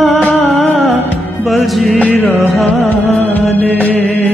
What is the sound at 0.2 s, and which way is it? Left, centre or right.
Music, left.